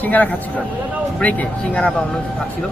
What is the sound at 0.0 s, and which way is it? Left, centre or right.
A man's voice, left.